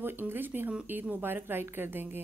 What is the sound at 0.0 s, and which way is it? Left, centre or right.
Speech, right.